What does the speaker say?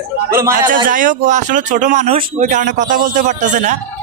আচ্ছা যাই হোক, ও আসলে ছোট মানুষ, ওই কারণে কথা বলতে পারতেছে না।